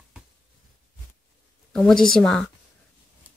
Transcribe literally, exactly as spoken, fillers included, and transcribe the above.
넘어지지 마.